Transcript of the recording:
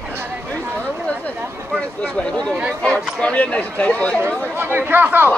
This way, hold on. Sorry, nice and tight. Newcastle!